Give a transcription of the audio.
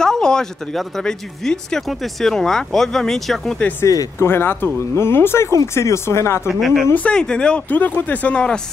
Da loja, tá ligado? Através de vídeos que aconteceram lá. Obviamente ia acontecer que o Renato... Não sei como que seria o Renato, não sei, entendeu? Tudo aconteceu na hora